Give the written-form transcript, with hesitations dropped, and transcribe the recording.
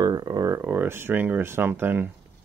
Or a string or something.